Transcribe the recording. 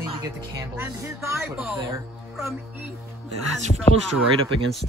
Need to get the candles And his put up there. From East It's posted right up against.